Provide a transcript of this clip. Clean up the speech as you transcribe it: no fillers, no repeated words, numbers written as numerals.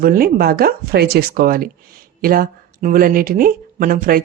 నువ్వుల్ని బాగా ఫ్రై చేసుకోవాలి. ఇలా నువ్వులన్నిటినీ మనం ఫ్రై